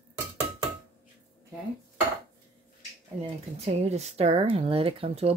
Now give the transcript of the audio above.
Okay. And then continue to stir and let it come to a